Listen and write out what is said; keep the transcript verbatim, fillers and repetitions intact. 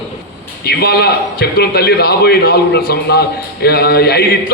ఇవాళ చెప్తున్న తల్లి, రాబోయే నాలుగున్నర సం- నా- ఐదు.